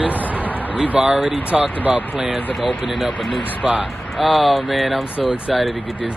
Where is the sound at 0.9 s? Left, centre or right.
Centre.